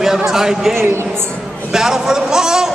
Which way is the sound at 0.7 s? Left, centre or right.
Right.